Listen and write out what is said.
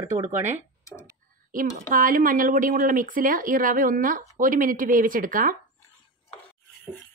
ചേർത്ത് കൊടുക്കുകയാണേ. ഈ പാലും മഞ്ഞൾപ്പൊടിയും കൂടെയുള്ള മിക്സിൽ ഈ റവ ഒന്ന് 1 മിനിറ്റ് വേവിച്ചെടുക്കാം.